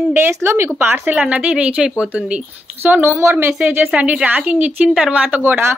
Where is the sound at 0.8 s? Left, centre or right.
Right.